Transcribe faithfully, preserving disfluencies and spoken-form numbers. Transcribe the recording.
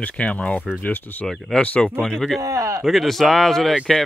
This camera off here just a second. That's so funny. Look at, Look at that. Look at the size of that cat.